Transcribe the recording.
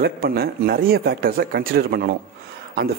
Select பண்ண நிறைய ஃபேக்டர்ஸை consider பண்ணணும். அந்த